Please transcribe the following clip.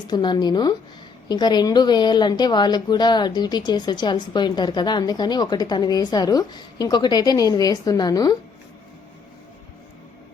నేను. ఇంకా రెండు వేయాలంటే వాళ్ళకి కూడా డ్యూటీ చేసి వచ్చి అలసిపోయి ఉంటారు కదా, అందుకని ఒకటి తను వేశారు, ఇంకొకటి అయితే నేను వేస్తున్నాను.